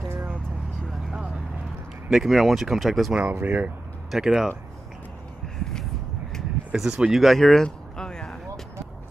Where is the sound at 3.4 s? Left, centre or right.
Right.